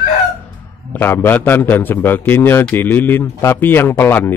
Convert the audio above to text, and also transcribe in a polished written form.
Rambatan dan sebagainya, Cililin, tapi yang pelan.